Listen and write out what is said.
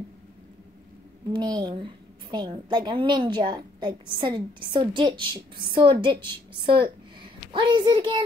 name thing, like a ninja, like so ditch, so what is it again?